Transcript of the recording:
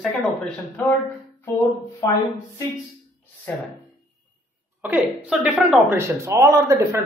Second operation, third, 4, 5, 6, 7. Okay, so different operations, all are the different.